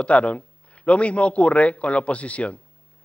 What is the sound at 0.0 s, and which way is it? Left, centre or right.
Speech, left.